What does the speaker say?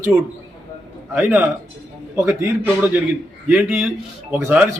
ఆయన ఒక తీర్పు ఇవ్వడం జరిగింది. ఏంటి, ఒకసారి.